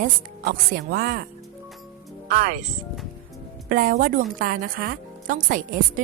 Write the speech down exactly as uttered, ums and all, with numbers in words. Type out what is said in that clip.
S ออกเสียงว่า Eyes. แปลว่าดวงตานะคะ ต้องใส่ S ด้วย